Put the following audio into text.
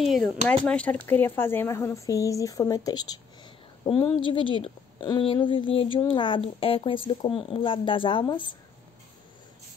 Mais uma história que eu queria fazer, mas eu não fiz e foi meio triste. O Mundo Dividido. Um menino vivia de um lado, é conhecido como o lado das almas.